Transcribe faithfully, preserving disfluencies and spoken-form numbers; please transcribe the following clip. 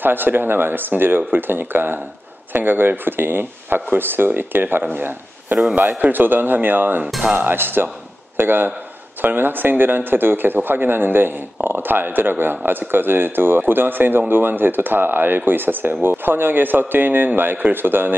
사실을 하나 말씀드려 볼 테니까 생각을 부디 바꿀 수 있길 바랍니다. 여러분, 마이클 조던 하면 다 아시죠? 제가 젊은 학생들한테도 계속 확인하는데 어, 다 알더라고요. 아직까지도 고등학생 정도만 돼도 다 알고 있었어요. 뭐 현역에서 뛰는 마이클 조던의